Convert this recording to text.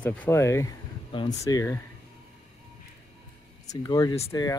To play Lone Sear. It's a gorgeous day.